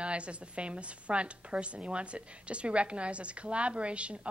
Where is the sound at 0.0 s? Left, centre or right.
Right.